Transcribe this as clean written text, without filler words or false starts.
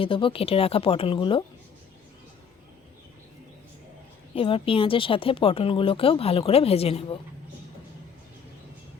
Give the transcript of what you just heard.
দেবো কেটে রাখা পটলগুলো। এবার পেঁয়াজের সাথে পটলগুলোকেও ভালো করে ভেজে নেব।